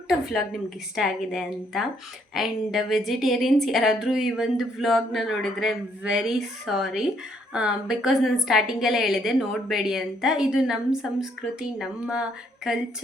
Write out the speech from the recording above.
Vlog ನಿಮ್ಗೆ ಇಷ್ಟ ಆಗಿದೆ ಅಂತ. ಆ್ಯಂಡ್ ವೆಜಿಟೇರಿಯನ್ಸ್ ಯಾರಾದರೂ ಈ ಒಂದು ವ್ಲಾಗ್ನ ನೋಡಿದರೆ very sorry, because ನಾನು ಸ್ಟಾರ್ಟಿಂಗಲ್ಲೇ ಹೇಳಿದೆ ನೋಡಬೇಡಿ ಅಂತ. ಇದು ನಮ್ಮ ಸಂಸ್ಕೃತಿ, ನಮ್ಮ ಕಲ್ಚರ್.